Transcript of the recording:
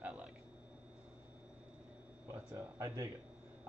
I like. But I dig it.